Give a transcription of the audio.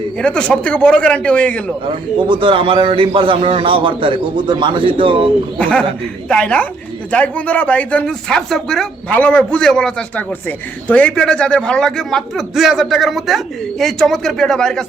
এটা তো সব থেকে বড় গ্যারান্টি হয়ে গেল। কারণ কবুতর আমার এনে ডিম পারছে, আমরা নাও পারতারে, কবুতর মানুষই তো কোনো গ্যারান্টি নেই। তাই না? তো যাই হোক বন্ধুরা, ভাইজান কিন্তু সাফ সাফ করে ভালোভাবে বুঝে বলার চেষ্টা করছে। তো এই পেয়ারটা যাদের ভালো লাগে মাত্র 2000 টাকার মধ্যে এই চমৎকার পেয়ারটা বাইরের কাছ।